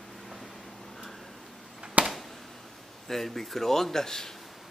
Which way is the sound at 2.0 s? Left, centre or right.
Right.